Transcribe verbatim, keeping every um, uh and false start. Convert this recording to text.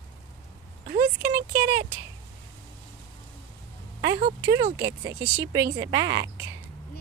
Who's gonna get it? I hope Toodle gets it, 'cause she brings it back.